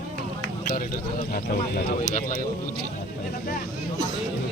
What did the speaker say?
आता उठला.